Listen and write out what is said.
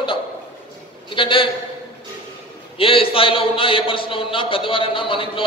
ఉంటాం. ఎందుకంటే ఏ స్థాయిలో ఉన్నా, ఏ పరిస్థితిలో ఉన్నా, పెద్దవారన్నా మన ఇంట్లో.